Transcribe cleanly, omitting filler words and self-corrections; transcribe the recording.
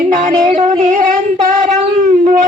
నిన్న నేడు నిరంతరం.